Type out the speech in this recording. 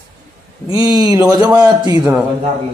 Gila, ngajak mati kita nah.